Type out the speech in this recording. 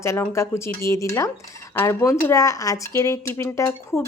লঙ্কা কুচি দিয়ে দিলাম। আর বন্ধুরা, আজকের এই টিফিনটা খুব